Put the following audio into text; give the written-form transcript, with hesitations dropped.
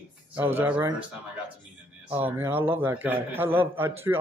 So oh, is that right? The first time I got to meet him. Yes, oh, man, I love that guy. I